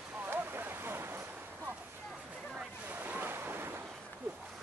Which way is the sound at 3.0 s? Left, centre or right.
Right.